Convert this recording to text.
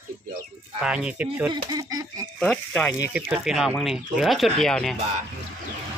ชุดเดียวสุดท้าย ปลา20ชุด เปิดจ่อย20ชุดพี่น้องมึงนี่เหลือชุดเดียวเนี่ย บาท